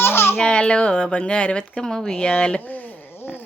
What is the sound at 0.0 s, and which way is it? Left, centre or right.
Babbling, left.